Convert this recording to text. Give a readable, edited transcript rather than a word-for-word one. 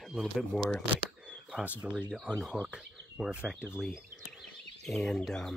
A little bit more like possibility to unhook more effectively. And